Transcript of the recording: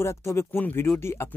রাখতে হবে কোন ভিডিওটি।